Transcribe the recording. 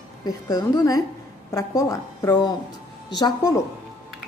Apertando, né? Pra colar. Pronto, já colou.